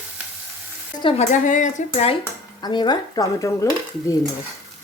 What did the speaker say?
পেঁয়াজটা ভাজা হয়ে গেছে প্রায়, আমি এবার টমেটোগুলো দিয়ে নেব।